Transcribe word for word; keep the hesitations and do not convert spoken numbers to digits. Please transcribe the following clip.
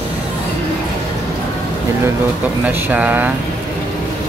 Niluluto na siya.